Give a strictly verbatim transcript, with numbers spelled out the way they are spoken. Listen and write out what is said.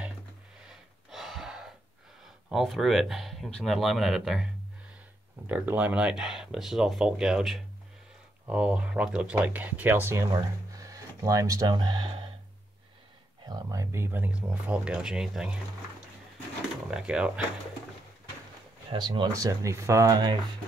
All through it. You can see that limonite up there. Darker limonite. But this is all fault gouge. All rock that looks like calcium or limestone. Hell, it might be, but I think it's more fault gouge than anything. Go back out. Passing one seventy-five.